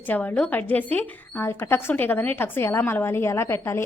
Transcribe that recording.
ఇచ్చేవాళ్ళు. కట్ చేసి టక్స్ ఉంటాయి కదండి, టక్స్ ఎలా మలవాలి, ఎలా పెట్టాలి.